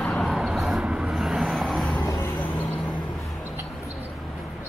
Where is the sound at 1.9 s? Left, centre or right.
Left.